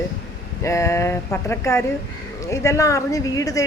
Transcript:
പത്രക്കാർ ഇതെല്ലാം അറിഞ്ഞ് വീട് തേടി.